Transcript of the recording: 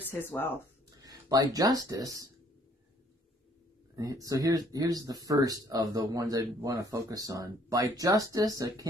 His wealth. By justice, so here's the first of the ones I want to focus on. By justice, a